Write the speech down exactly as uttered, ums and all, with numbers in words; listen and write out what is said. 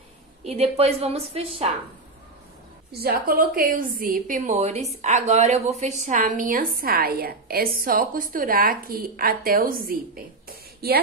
E depois vamos fechar. Já coloquei o zíper, amores, agora eu vou fechar a minha saia. É só costurar aqui até o zíper. E